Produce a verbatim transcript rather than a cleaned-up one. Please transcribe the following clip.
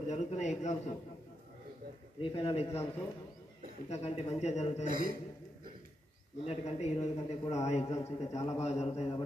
జరుగుతున్న exams, pre final exams ఇంతకంటే మంచిగా జరుగుతాయి. అవి నిన్నటి కంటే ఈ రోజు కంటే కూడా ఆ ఎగ్జామ్స్ ఇంకా చాలా బాగా జరుగుతాయి కాబట్టి.